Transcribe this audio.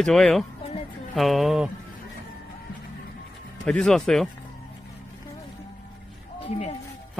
좋아요? 원래 좋아요. 어디서 왔어요? 김해.